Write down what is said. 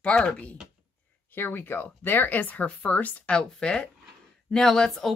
Barbie. Here we go. There is her first outfit. Now let's open.